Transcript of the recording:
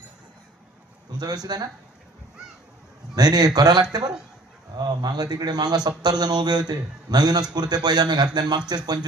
तुमचं व्यवस्थित आहे ना? नाही नाही, करा लागते बरं. मागं तिकडे मागं 70 जण उभे होते, नवीनच कुर्ते पैजामे घातले आणि मागचेच 25.